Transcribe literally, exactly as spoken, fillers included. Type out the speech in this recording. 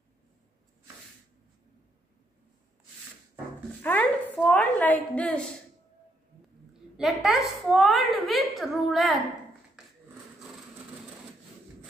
And fold like this. Let us fold with ruler.